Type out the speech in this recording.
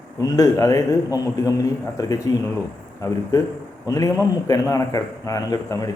ഉണ്ട്. അതായത് മമ്മൂട്ടി കമ്പനി അത്രയ്ക്കേ ചെയ്യുന്നുള്ളൂ. അവർക്ക് ഒന്നില്ലെങ്കിൽ മമ്മൂക്കനെ നാണം കെടുത്താൻ വേണ്ടി.